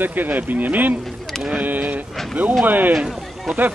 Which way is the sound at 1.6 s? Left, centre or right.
Right.